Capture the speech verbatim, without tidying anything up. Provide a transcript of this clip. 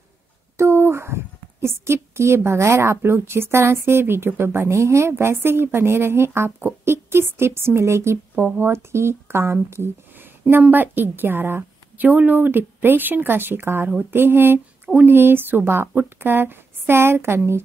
तो स्किप किए बगैर आप लोग जिस तरह से वीडियो पे बने हैं वैसे ही बने रहें, आपको इक्कीस टिप्स मिलेगी बहुत ही काम की। नंबर ग्यारह, जो लोग डिप्रेशन का शिकार होते हैं उन्हें सुबह उठकर सैर करनी।